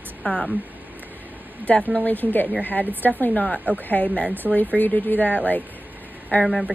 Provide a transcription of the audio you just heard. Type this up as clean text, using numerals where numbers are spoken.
Definitely can get in your head. It's definitely not okay mentally for you to do that. Like, I remember